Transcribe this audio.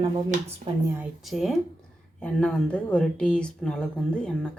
நம்ம மிக்ஸ் பண்ணி ஆயிடுச்சு. எண்ணெய் வந்து ஒரு டீஸ்பூன் அளவுக்கு வந்து எண்ணெய்.